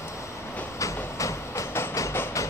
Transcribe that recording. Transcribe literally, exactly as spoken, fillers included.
(no speech)